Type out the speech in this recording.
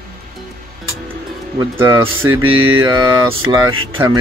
With the CB slash 10